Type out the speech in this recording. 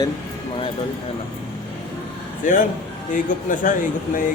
Mga idol, ano. So yun, igop na siya, igop na.